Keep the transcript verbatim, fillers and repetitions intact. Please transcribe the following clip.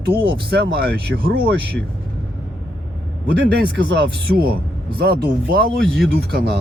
То все маючи гроші, в один день сказав: "Все, задовбало, їду в Канаду".